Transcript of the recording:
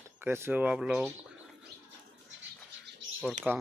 कैसे हो आप लोग और कहाँ?